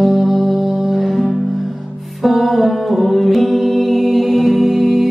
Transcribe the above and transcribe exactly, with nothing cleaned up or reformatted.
For me.